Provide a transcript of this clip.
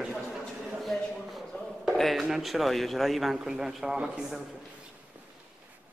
Non ce l'ho io, ce l'ha Ivan, ce l'ha la macchina da caffè.